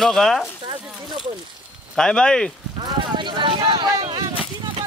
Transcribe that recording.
का? काय बाई?